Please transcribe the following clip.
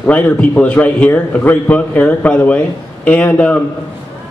Writer People is right here. A great book, Eric, by the way. And